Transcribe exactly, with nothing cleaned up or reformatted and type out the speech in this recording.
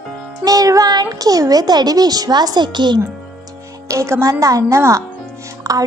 නිර්වාන් කිව්වේ දැඩි විශ්වාසෙකින්. ඒක මං දන්නවා.